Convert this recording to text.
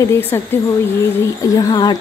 देख सकते हो ये यहाँ।